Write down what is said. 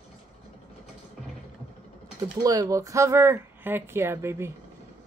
Deployable cover. Heck yeah, baby.